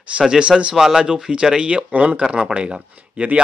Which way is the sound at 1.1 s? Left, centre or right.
Right.